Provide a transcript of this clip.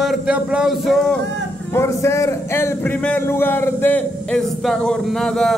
Fuerte aplauso por ser el primer lugar de esta jornada.